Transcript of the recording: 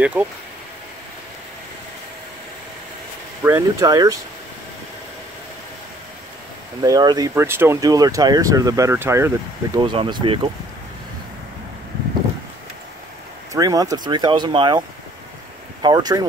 Vehicle. Brand new tires. And they are the Bridgestone Dueler tires. They're the better tire that goes on this vehicle. 3 month of 3,000 mile powertrain.